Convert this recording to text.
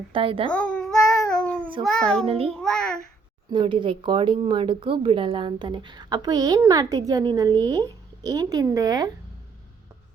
ಇದ್ದ. So finally ನೋಡಿ, recording ಮಾಡೋಕ್ಕೂ ಬಿಡಲ್ಲ ಅಂತಾನೆ. ಅಪ್ಪ, ಏನು ಮಾಡ್ತಿದ್ಯಾ ನೀನಲ್ಲಿ? ಏನು ತಿಂದೆ?